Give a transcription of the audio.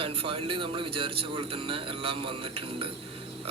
And finally നമ്മൾ വിചാരിച്ച പോലെ തന്നെ എല്ലാം വന്നിട്ടുണ്ട്.